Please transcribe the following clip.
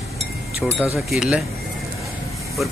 छोटा सा किल है। और।